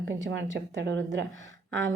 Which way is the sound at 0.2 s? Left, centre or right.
Right.